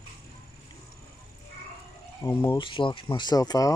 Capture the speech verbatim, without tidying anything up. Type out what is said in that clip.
Almost locked myself out.